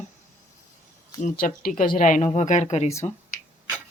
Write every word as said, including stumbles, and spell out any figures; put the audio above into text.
ચપટીક જ રાઈનો વઘાર કરીશું.